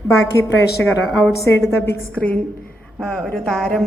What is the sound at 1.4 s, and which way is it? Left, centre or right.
Speech, left.